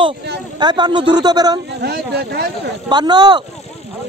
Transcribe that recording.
এই পান্নু দ্রুত বেরোন, পান্নু।